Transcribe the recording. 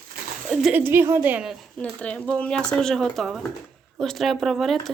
2 години, не 3, бо м'ясо вже готове. Лише треба проварити.